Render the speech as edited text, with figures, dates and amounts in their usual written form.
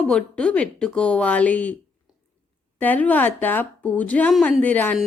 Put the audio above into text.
బొట్టు పెట్టుకోవాలి. తర్వాత పూజా మందిరాన్ని.